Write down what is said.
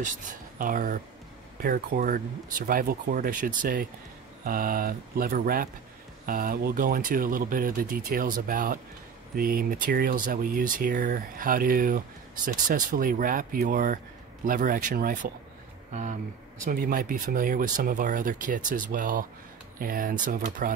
Our paracord, survival cord, I should say, lever wrap. We'll go into a little bit of the details about the materials that we use here, how to successfully wrap your lever action rifle. Some of you might be familiar with some of our other kits as well and some of our products.